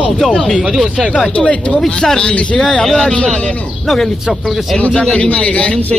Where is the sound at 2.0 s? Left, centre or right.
Left.